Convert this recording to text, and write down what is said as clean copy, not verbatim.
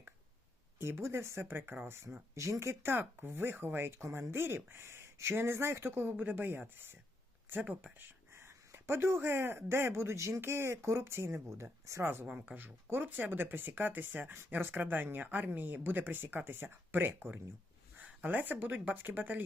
І буде все прекрасно. Жінки так виховають командирів, що я не знаю, хто кого буде боятися. Це по-перше. По-друге, де будуть жінки, корупції не буде. Сразу вам кажу. Корупція буде пресікатися, розкрадання армії буде пресікатися при корню. Але це будуть бабські батальйони.